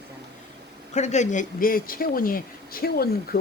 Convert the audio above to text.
그러니까 이제 내 체온이 체온 그.